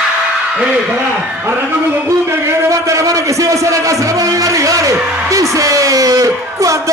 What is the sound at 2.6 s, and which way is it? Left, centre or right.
A man's voice, right.